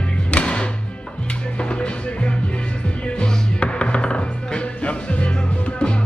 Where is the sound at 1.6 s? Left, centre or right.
Left.